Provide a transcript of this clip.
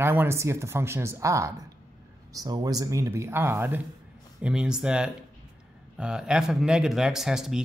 I want to see if the function is odd. So what does it mean to be odd? It means that f of negative x has to be